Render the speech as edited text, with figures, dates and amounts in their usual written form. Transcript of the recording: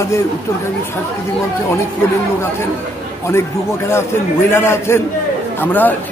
আমাদের উত্তর কাশ্মীর সাংস্কৃতিক মঞ্চে অনেক প্রবীণ লোক আছেন, অনেক যুবকেরা আছেন, মহিলারা আছেন। আমরা।